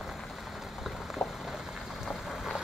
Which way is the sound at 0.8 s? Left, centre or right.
Centre.